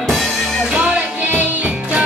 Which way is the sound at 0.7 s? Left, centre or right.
Right.